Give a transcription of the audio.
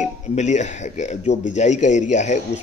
मिली जो बिजाई का एरिया है उस।